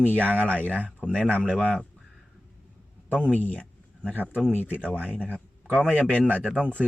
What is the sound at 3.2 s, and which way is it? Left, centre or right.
Speech, left.